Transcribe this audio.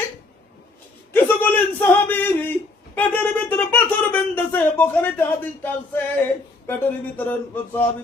কিছুগুলি সাহাবী পেটের ভিতরে পাথর বেঁধেছে, বুখারীতে হাদিসটা আছে, পেটের ভিতরে সাহাবী।